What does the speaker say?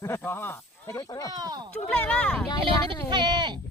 Tsuj nplej na.